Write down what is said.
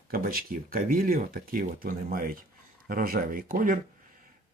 Кабачків Кавілі, отакі от вони мають рожевий колір.